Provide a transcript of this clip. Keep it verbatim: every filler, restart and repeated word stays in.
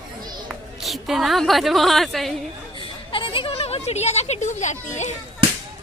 कितना बदमाश है ये। अरे देखो ना, वो चिड़िया जाके डूब जाती है।